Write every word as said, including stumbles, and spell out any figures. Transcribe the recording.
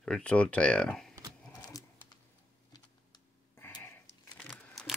Sword Solitaire.